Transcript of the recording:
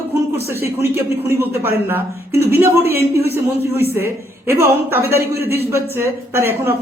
খুন করছে সেই খুনিকে আপনি খুনি বলতে পারেন না, কিন্তু বিনা ভোটে এমপি হয়েছে, মন্ত্রী হয়েছে এবং তাবেদারি করে দেশ বাঁচছে, তার এখন।